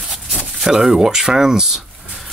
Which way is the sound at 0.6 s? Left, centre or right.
Centre.